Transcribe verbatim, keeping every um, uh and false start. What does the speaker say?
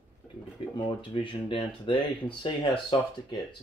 Give it a bit more division down to there. You can see how soft it gets.